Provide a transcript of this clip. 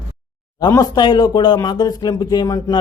గ్రామ స్థాయిలో కూడా మార్గదర్శకులు ఎంపిక చేయమంటున్నారు.